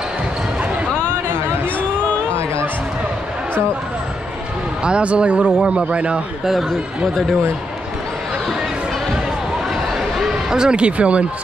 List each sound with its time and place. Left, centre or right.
4.8 s a man's voice: right
9.9 s a sound: centre
10.5 s speech: centre
10.8 s a man's voice: right